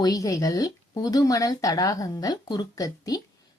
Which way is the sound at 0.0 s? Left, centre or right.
Left.